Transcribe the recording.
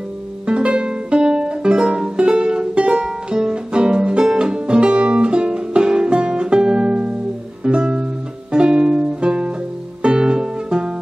(no speech)